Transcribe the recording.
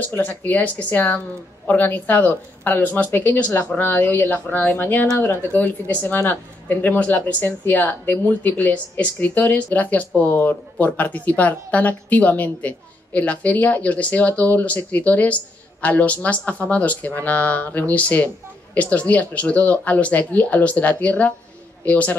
Con las actividades que se han organizado para los más pequeños en la jornada de hoy y en la jornada de mañana. Durante todo el fin de semana tendremos la presencia de múltiples escritores. Gracias por participar tan activamente en la feria y os deseo a todos los escritores, a los más afamados que van a reunirse estos días, pero sobre todo a los de aquí, a los de la tierra, os